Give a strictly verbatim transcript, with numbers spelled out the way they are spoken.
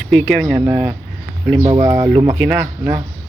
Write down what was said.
Speaker niya na halimbawa lumaki na, no?